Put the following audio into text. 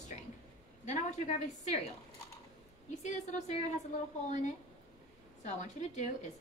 String. Then I want you to grab a cereal. You see this little cereal has a little hole in it? So I want you to do is